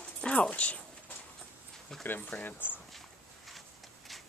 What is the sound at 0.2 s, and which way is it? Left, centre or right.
Speech, left.